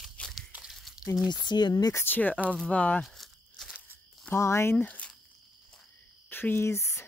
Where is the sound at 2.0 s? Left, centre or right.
Left.